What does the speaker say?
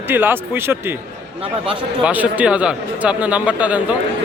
Last 65? না ভাই, 62। 62,000। আচ্ছা, আপনার নাম্বারটা দেন তো।